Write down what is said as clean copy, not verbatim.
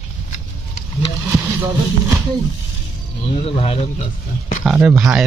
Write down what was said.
আরে ভাই।